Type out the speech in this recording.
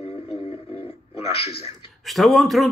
u našoj zemlji. Šta u ovom trenutku